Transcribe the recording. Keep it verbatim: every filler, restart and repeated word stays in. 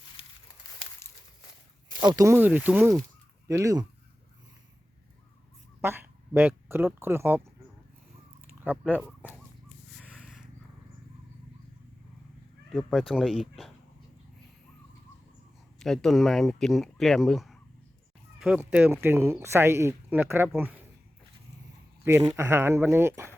เอาถุงมือดิถุงมือเดี๋ยวลืม ไปแบกขึ้นรถคนละหอบ ครับแล้ว เดี๋ยวไปทางไหนอีก ไอ้ต้นไม้มากินแกล้มมึง เพิ่มเติมกิ่งไทรอีกนะครับผม เปลี่ยนอาหารวันนี้